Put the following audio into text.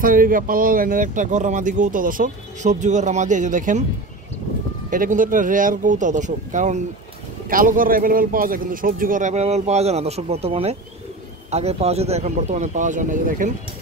পাল্লা লাইনের একটা গররা মাদি কবুতর দর্শক, সবজি গররা মাদি। এই যে দেখেন, এটা কিন্তু একটা রেয়ার কবুতর দর্শক, কারণ কালো গররা অ্যাভেলেবেল পাওয়া যায় কিন্তু সবজি গররা অ্যাভেলেবেল পাওয়া যায় না দর্শক বর্তমানে। আগে পাওয়া যেত, এখন বর্তমানে পাওয়া যায় না। এই যে দেখেন।